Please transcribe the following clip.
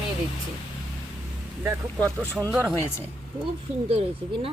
দিচ্ছি। দেখো কত সুন্দর হয়েছে। খুব সুন্দর হয়েছে কিনা।